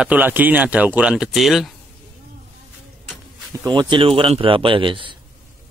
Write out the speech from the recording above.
Satu lagi ini ada ukuran kecil. Kecil ukuran berapa ya guys?